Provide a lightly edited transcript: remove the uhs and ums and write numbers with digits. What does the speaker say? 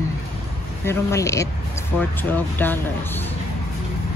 Pero maliit for $12.